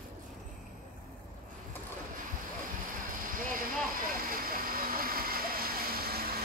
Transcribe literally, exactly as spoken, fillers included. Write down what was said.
Se on se nahka.